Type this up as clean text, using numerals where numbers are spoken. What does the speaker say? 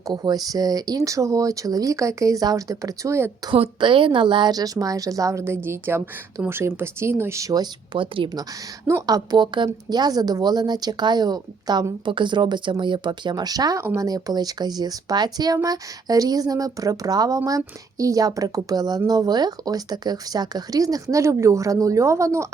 Когось іншого чоловіка, який завжди працює, то ти належиш майже завжди дітям, тому що їм постійно щось потрібно. Ну, а поки я задоволена, чекаю там, поки зробиться моє пап'є-маше. У мене є поличка зі спеціями, різними приправами, і я прикупила нових, ось таких всяких різних. Не люблю гранульовану.